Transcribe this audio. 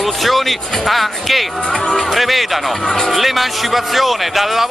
Soluzioni che prevedano l'emancipazione dal lavoro.